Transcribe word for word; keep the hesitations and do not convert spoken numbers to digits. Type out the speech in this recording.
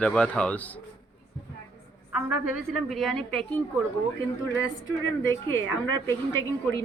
Hyderabad house. আমরা ভেবেছিলাম biryani packing করব, কিন্তু রেস্টুরেন্ট দেখে আমরা প্যাকিং ট্যাকিং করি।